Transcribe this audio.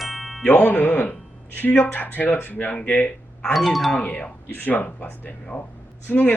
영어는 실력 자체가 중요한 게 아닌 상황이에요. 입시만 놓고 봤을 때는요. 수능에.